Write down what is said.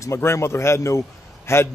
My grandmother had